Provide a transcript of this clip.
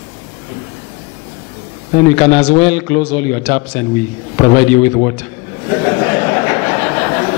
Then we can as well close all your taps and we provide you with water.